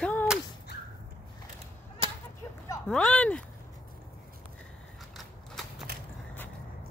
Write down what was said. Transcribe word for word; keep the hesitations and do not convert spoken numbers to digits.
Comes. Run!